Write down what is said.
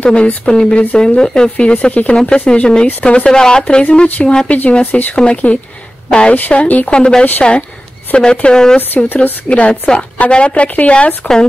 Tô me disponibilizando, eu fiz esse aqui que não precisa de e-mail. Então você vai lá, 3 minutinhos, rapidinho, assiste como é que baixa. E quando baixar, você vai ter os filtros grátis lá. Agora, pra criar as contas,